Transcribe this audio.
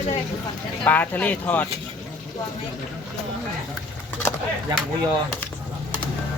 ปลาทะเลทอด ยำหมูยอ